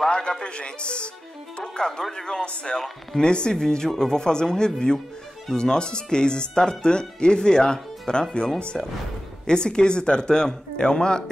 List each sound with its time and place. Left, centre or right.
0.4 s speech: left